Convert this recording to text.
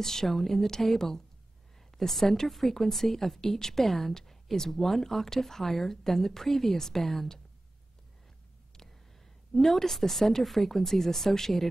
Is shown in the table. The center frequency of each band is one octave higher than the previous band. Notice the center frequencies associated